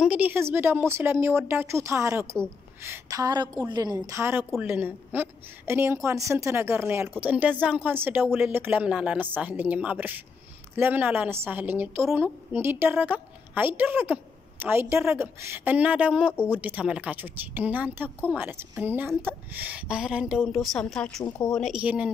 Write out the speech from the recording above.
እንግዲህ ህዝብ ደግሞ ስለሚወዳችሁ ታረቁ፣ ታረቁልን፣ ታረቁልን። እኔ እንኳን ስንት ነገር ነው ያልኩት። እንደዛ እንኳን ስደውልልክ ለምን አላነሳህልኝም? አብርሽ ለምን አላነሳህልኝም? ጥሩ ነው እንዲደረጋል? አይደረግም፣ አይደረግም። እና ደግሞ ውድ ተመልካቾች እናንተ እኮ ማለት ነው እናንተ ኧረ እንደው ሰምታችሁን ከሆነ ይሄንን።